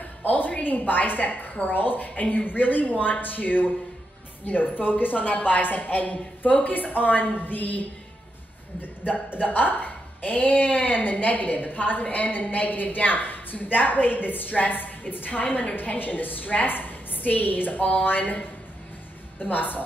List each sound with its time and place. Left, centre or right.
0.2 s speech: left
9.4 s speech: left
19.4 s speech: left